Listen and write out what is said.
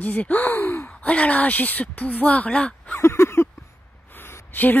Disais, oh là là, j'ai ce pouvoir-là. J'ai le